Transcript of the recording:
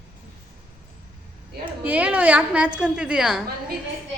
ಹೇಳು, ಯಾಕೆ ನಾಚ್ಕೊಂತಿದೀಯಾ?